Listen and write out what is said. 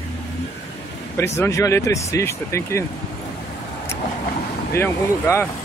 Precisando de um eletricista, tem que ver em algum lugar.